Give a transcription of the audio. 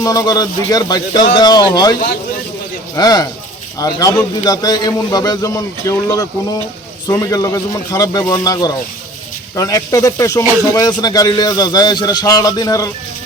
নগরের দিকের বাইকটা দেওয়া হয়, হ্যাঁ। আর গাবর্দি যাতে এমনভাবে যেমন কেউ লগে কোনো শ্রমিকের লগে যেমন খারাপ ব্যবহার না করা হয়, কারণ একটা দেড়টার সময় সবাই আছে না গাড়ি লিয়ে যায়, সেটা সারাটা দিন আর।